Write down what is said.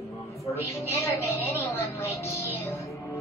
I've never met anyone like you.